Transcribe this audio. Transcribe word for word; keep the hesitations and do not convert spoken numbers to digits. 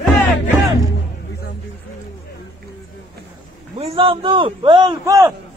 Мыйзамдуу өлкө.